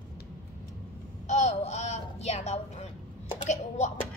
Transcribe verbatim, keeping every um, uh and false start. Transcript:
Oh, uh, yeah, that was mine. Okay, what?